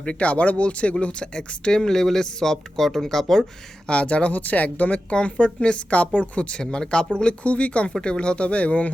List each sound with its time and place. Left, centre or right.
0.0 s a woman's voice: left
1.2 s speech: left
1.9 s speech: centre
3.8 s a woman's voice: left
4.3 s a woman's voice: left
5.1 s a woman's voice: left
6.6 s speech: left
7.4 s a woman's voice: left
8.0 s speech: left